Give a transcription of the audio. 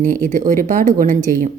ഇത് ഒരുപാട് ഗുണം ചെയ്യും.